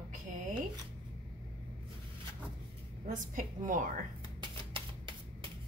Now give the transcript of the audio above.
Okay. Let's pick more.